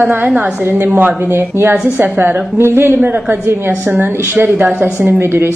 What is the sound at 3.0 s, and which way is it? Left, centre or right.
Speech, right.